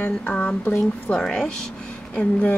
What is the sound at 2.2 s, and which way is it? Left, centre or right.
Speech, left.